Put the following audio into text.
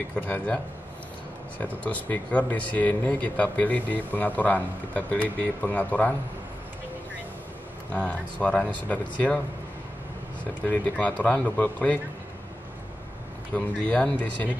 Speaker saja. Saya tutup speaker. Di sini kita pilih di pengaturan. Kita pilih di pengaturan. Nah, suaranya sudah kecil. Saya pilih di pengaturan, double klik. Kemudian di sini.